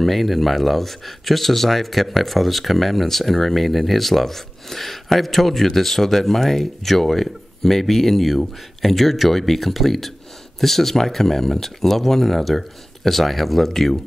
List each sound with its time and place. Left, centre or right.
0.0 s speech: centre